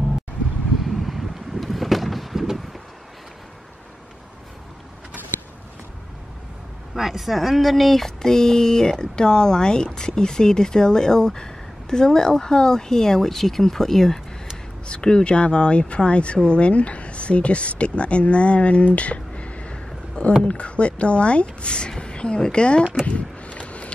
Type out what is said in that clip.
Right, so underneath the door light, you see there's a little hole here which you can put your screwdriver or your pry tool in. So you just stick that in there and unclip the lights. Here we go.